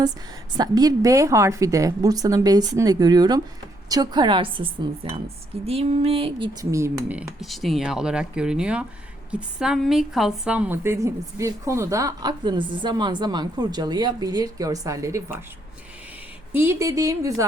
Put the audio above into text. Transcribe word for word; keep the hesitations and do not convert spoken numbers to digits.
Bir B harfi de, Bursa'nın B'sini de görüyorum. Çok kararsızsınız yalnız. Gideyim mi, gitmeyeyim mi? İç dünya olarak görünüyor. Gitsem mi, kalsam mı dediğiniz bir konuda aklınızı zaman zaman kurcalayabilir görselleri var. İyi dediğim güzel.